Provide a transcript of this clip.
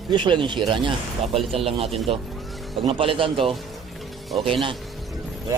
Fuse lang yung sira niya. Papalitan lang natin to. Pag napalitan to, okay na. Kaya